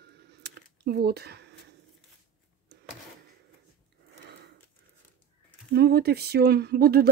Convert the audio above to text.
Вот. Ну вот и все. Буду